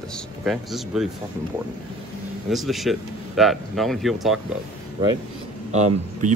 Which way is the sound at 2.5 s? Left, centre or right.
Centre.